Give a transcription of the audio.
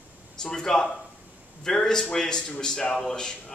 So we've got various ways to establish